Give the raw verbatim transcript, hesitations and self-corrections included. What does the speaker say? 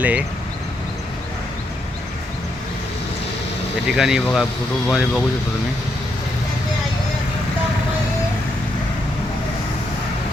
या ठिकाणी बघा, फोटोमध्ये बघू शकता तुम्ही.